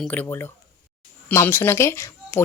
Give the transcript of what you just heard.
করে বলো। মামসোনাকে।